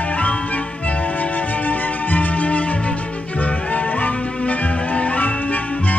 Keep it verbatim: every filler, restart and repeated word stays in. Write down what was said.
(no speech)